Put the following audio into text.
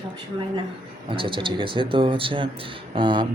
সবসময় না। আচ্ছা, আচ্ছা, ঠিক আছে। তো হচ্ছে।